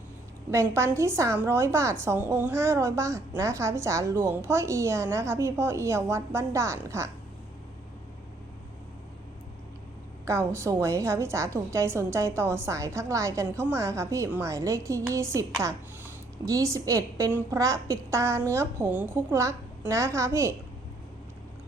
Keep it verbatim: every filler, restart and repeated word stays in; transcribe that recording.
แบ่งปันที่ สามร้อย บาท สอง องค์ ห้าร้อย บาทนะคะพี่จ๋าหลวงพ่อเอียนะคะ พี่พ่อเอียวัดบ้านด่านค่ะ เก่าสวยค่ะพี่จ๋าถูกใจสนใจต่อสายทักไลน์กันเข้ามาค่ะพี่หมายเลขที่ ยี่สิบ ค่ะ ยี่สิบเอ็ด เป็นพระปิดตาเนื้อผงคุกลักนะคะพี่